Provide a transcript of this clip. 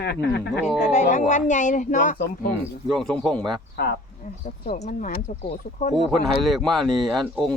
โอ้ เป็นแต่ได้รางวัลใหญ่เลยเนาะ ดวงสมพงษ์ ดวงสมพงษ์ไหม ครับ อ่ะโศกๆมันหมานสุโกสุกคน ผู้เพิ่นให้เลขมานี่อันองค์